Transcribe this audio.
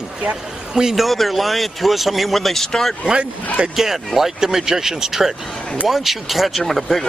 Yep. We know they're lying to us. I mean, when they start, again, like the magician's trick, once you catch them in a big